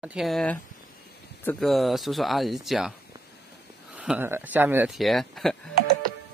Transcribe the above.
听这个叔叔阿姨讲，下面的田。